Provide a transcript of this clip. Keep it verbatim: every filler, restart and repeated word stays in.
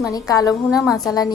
মানে কালো ভুনা মশলা।